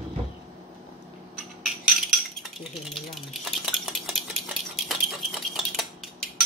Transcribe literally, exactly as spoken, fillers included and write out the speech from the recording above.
Kuhin mo lang.